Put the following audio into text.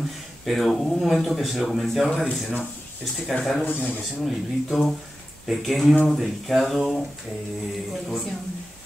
Pero hubo un momento que se lo comenté a Olga y dice: no, este catálogo tiene que ser un librito pequeño, delicado, Colección.